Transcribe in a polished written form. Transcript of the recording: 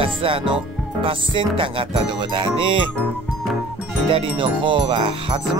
諏訪のバスセンターがあったとこだね。左の方は狭間。